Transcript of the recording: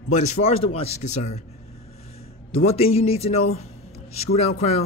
But as far as the watch is concerned, the one thing you need to know, screw down crown.